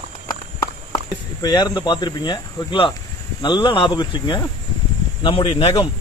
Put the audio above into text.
இப்போ ஏறந்து பார்த்துருப்பீங்க, ஓகேங்களா? நல்லா ஞாபகம் வச்சுக்கோங்க. நம்முடைய நகம்.